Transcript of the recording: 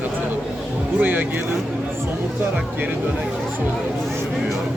Katılıp buraya gelip somurtarak geri dönen kimse olduğunu düşünmüyorum.